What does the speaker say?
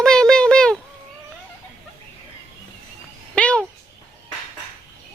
Meow, meow, meow. Meow.